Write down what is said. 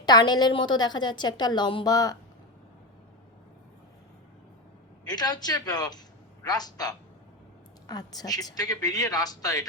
টানেলের মতো দেখা যাচ্ছে একটা লম্বা। এটা হচ্ছে রাস্তা। আচ্ছা। শিপ থেকে বেরিয়ে রাস্তা এটা।